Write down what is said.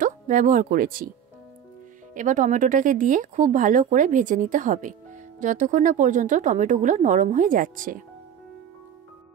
ব্যবহার করেছি। এবার টমেটোটাকে দিয়ে খুব ভালো করে ভেজে নিতে হবে যতক্ষণ না পর্যন্ত টমেটোগুলো নরম হয়ে যাচ্ছে।